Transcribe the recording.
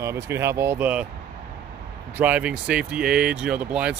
It's going to have all the driving safety aids, you know, the blind